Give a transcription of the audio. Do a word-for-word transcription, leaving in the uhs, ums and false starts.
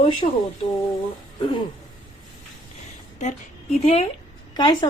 होतो. तर इथे काय?